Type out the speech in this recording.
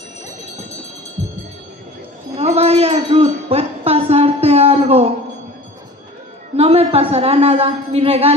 No vayas, Ruth, puede pasarte algo. No me pasará nada. Mi regalo.